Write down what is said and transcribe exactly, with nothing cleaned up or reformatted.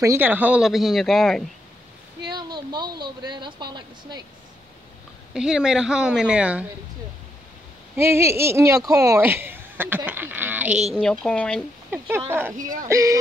You got a hole over here in your garden. Yeah, a little mole over there. That's why I like the snakes. And he done made a home in there. He, he eating your corn. He, he eating your corn. He trying to, he out.